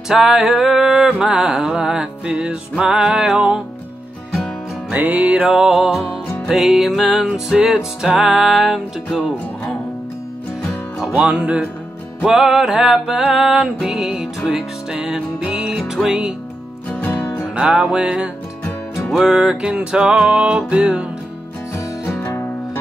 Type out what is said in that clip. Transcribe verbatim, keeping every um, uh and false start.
Retire, my life is my own. Made all payments, it's time to go home. I wonder what happened betwixt and between when I went to work in tall buildings.